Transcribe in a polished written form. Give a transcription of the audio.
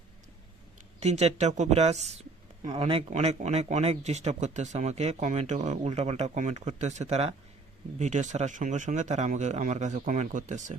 তিন চারটা কবিরাজ অনেক অনেক অনেক অনেক ডিস্টার্ব করতেছে আমাকে, কমেন্ট উল্টাপাল্টা কমেন্ট করতেছে তারা। ভিডিও ছাড়ার সঙ্গে সঙ্গে তারা আমার কাছে কমেন্ট করতেছে।